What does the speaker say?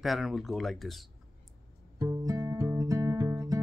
Pattern will go like this.